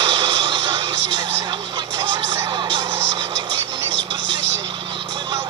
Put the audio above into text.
Soon as I heard description, it takes some sacrifices to get in this position. When my